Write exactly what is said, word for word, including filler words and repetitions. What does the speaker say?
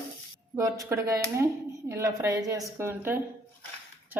గోరుచిక్కుడుకాయని ఇలా ఫ్రై చేసుకుంటే.